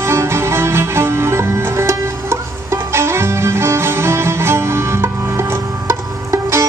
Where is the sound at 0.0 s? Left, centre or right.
Right.